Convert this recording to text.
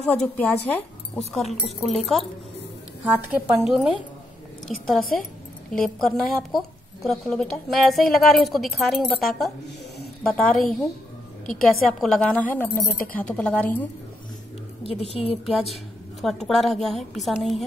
हुआ जो प्याज है उसको लेकर हाथ के पंजों में इस तरह से लेप करना है आपको। पूरा खोलो बेटा, मैं ऐसे ही लगा रही हूँ, इसको दिखा रही हूँ, बता रही हूँ कि कैसे आपको लगाना है। मैं अपने बेटे के हाथों पर लगा रही हूँ। ये देखिए, ये प्याज थोड़ा टुकड़ा रह गया है, पिसा नहीं है।